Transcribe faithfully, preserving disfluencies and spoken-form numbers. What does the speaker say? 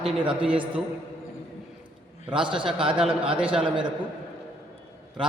రద్దు చేస్తూ రాష్ట్ర శాఖ ఆదాల ఆదేశాల మేరకు.